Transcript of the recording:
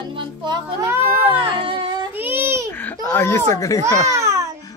One po ako nakuha. 3, 2, Ayos, ang galing. 1.